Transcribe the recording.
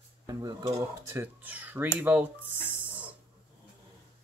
And we'll go up to 3 volts.